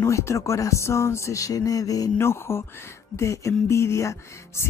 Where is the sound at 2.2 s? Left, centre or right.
Left.